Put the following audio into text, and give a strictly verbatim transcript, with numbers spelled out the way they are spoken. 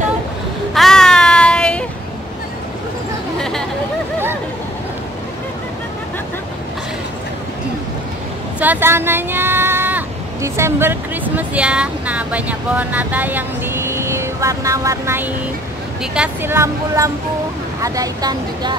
Hai. Suasananya Desember Christmas ya. Nah, banyak pohon Natal yang diwarna-warnai, dikasih lampu-lampu, ada ikan juga.